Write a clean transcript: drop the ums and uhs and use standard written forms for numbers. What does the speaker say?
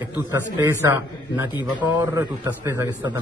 È tutta spesa nativa POR, tutta spesa che è stata